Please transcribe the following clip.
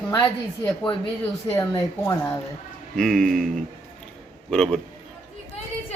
માજી છે, કોઈ બીજું છે નહીં, કોણ આવે? બરોબર.